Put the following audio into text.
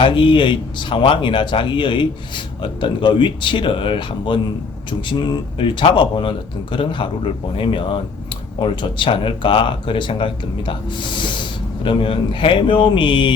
자기의 상황이나 자기의 어떤 그 위치를 한번 중심을 잡아보는 어떤 그런 하루를 보내면 오늘 좋지 않을까 그래 생각이 듭니다. 그러면 해묘미.